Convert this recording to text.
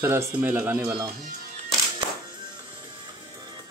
तरह से मैं लगाने वाला हूँ।